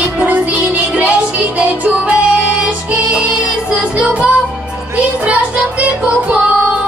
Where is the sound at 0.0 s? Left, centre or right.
Right.